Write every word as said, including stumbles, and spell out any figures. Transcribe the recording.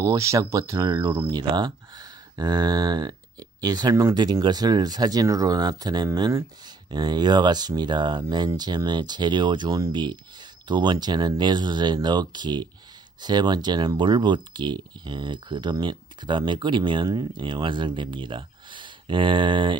시작 버튼을 누릅니다. 에, 이 설명드린 것을 사진으로 나타내면 에, 이와 같습니다. 맨 처음에 재료 준비, 두 번째는 내솥에 넣기, 세 번째는 물 붓기, 에, 그러면 그 다음에 끓이면 예, 완성됩니다. 에,